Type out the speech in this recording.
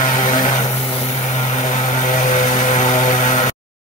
(no speech)